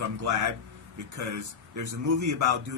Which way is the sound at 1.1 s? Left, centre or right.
Right.